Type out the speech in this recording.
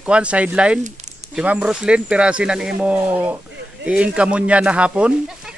Kuan, sideline. Si Ma'am Roslyn, pira sin an imo i-income niyan na hapon?